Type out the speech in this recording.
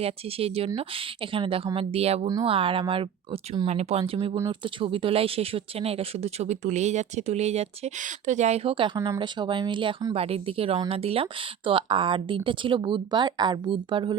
গেছে সেই জন্য। এখানে দেখো আমার দিয়া বুনু আর আমার মানে পঞ্চমী বুনুর তো ছবি তোলাই শেষ হচ্ছে না, এরা শুধু ছবি তুলেই যাচ্ছে তুলেই যাচ্ছে। তো যাই হোক, এখন আমরা সবাই মিলে এখন বাড়ির দিকে রওনা দিলাম। তো আর দিনটা ছিল বুধবার, আর বুধবার হলো।